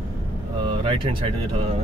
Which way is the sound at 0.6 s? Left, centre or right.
Right.